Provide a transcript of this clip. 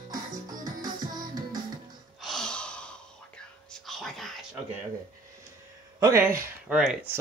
Oh my gosh. Oh my gosh. Okay. Okay. Okay. All right. So.